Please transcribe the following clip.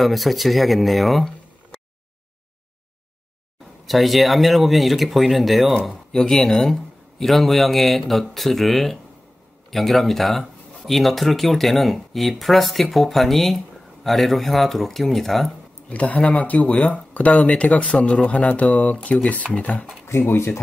다음에 설치를 해야겠네요. 자, 이제 앞면을 보면 이렇게 보이는데요. 여기에는 이런 모양의 너트를 연결합니다. 이 너트를 끼울 때는 이 플라스틱 보호판이 아래로 향하도록 끼웁니다. 일단 하나만 끼우고요. 그 다음에 대각선으로 하나 더 끼우겠습니다. 그리고 이제